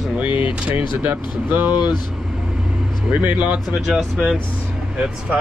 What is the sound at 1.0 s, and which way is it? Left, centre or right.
Speech, right.